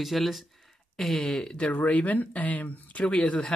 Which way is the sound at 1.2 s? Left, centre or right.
Centre.